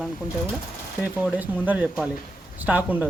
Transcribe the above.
అనుకుంటే కూడా 3-4 డేస్ ముందర చెప్పాలి, స్టాక్ ఉండదు.